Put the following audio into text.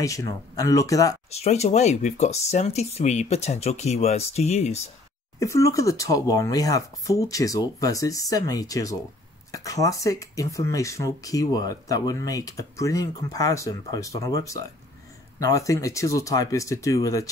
And look at that. Straight away, we've got 73 potential keywords to use. If we look at the top one, we have full chisel versus semi-chisel, a classic informational keyword that would make a brilliant comparison post on a website. Now, I think the chisel type is to do with a